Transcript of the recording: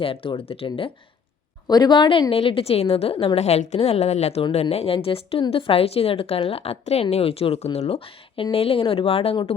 ചേർത്ത് കൊടുത്തിട്ടുണ്ട്. ഒരുപാട് എണ്ണയിലിട്ട് ചെയ്യുന്നത് നമ്മുടെ ഹെൽത്തിന് നല്ലതല്ലാത്തതുകൊണ്ട് തന്നെ ഞാൻ ജസ്റ്റ് ഒന്ന് ഫ്രൈ ചെയ്തെടുക്കാനുള്ള അത്ര എണ്ണ ഒഴിച്ചു കൊടുക്കുന്നുള്ളൂ. എണ്ണയിൽ ഇങ്ങനെ ഒരുപാട് അങ്ങോട്ട്